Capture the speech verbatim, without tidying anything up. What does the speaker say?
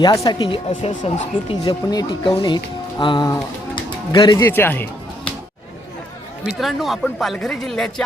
यासाठी असं संस्कृती जपणे, टिकवणे अ, गरजेचे आहे. मित्रांनो, आपण पालघर जिल्ह्याच्या.